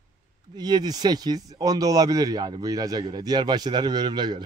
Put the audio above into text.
7, 8, 10 da olabilir yani bu ilaca göre. Diğer bahçelerin verimine göre.